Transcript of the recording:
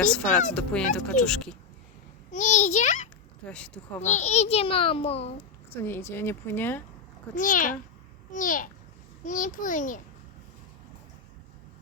Teraz fala to dopłynie do kaczuszki, Nie idzie? która się tu chowa. Nie idzie, mamo. Kto nie idzie? Nie płynie? Kaczuszka? Nie. Nie płynie.